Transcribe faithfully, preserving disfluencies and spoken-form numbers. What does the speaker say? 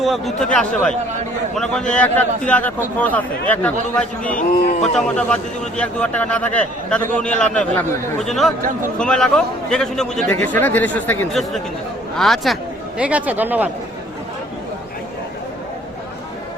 দূর থেকে আসছে ভাই, মনে করেন যে একটা তিন হাজার খ- খরচ আছে একটা গরু ভাই, যদি খরচা মরচা বাদ যদি কোনো এক দু হাজার টাকা না থাকে, তাতে গরু নিয়ে লাভ নাই ভাই। লাভ নাই, হ্যাঁ। ওই জন্য সময় লাগুক, দেখে শুনে বুঝে। দেখে শুনে ধীরে সুস্থে কিনছে। ধীরে সুস্থে কিনতে। আচ্ছা, ঠিক আছে, ধন্যবাদ।